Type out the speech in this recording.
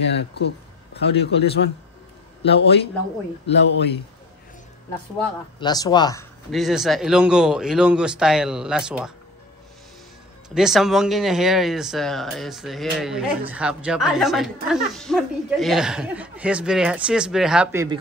Yeah, cook. How do you call this one? Laoy? Laoy. Laoy. Laswa. Laswa. This is a Ilonggo style laswa. This Zamboangueña here is half Japanese. Alaman ang mabigay. Yeah, she's very happy because.